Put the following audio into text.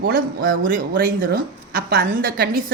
போல் உறைந்துடும். அப்போ அந்த கண்டிஷன்.